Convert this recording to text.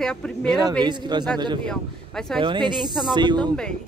É a primeira vez que a gente andar de avião. Vai ser uma experiência nova também.